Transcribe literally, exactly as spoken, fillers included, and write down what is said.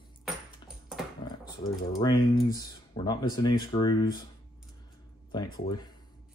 All right, so there's our rings. We're not missing any screws, thankfully.